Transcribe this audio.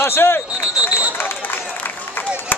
Sì!